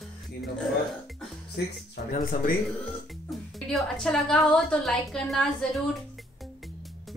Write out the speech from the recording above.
Scene number 6 final summary. Video अच्छा लगा हो तो लाइक करना जरूर।